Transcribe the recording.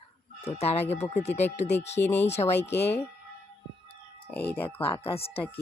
তো তার আগে প্রকৃতিটা একটু দেখিয়ে নেই সবাইকে। এই দেখো আকাশটা কি।